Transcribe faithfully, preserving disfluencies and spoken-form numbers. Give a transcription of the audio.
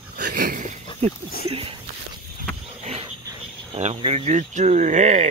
I'm gonna get your head.